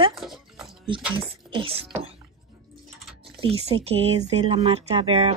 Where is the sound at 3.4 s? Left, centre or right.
Centre.